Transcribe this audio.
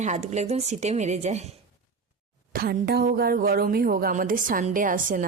হাতগুলো একদম সিটে মেরে যায়। ঠান্ডা হোক আর গরমই হোক, আমাদের সানডে আসে না।